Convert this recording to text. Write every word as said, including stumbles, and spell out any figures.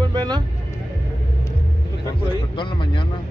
Vena. Cuando se despertó en la mañana.